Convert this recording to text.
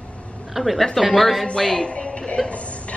I really That's the worst wait.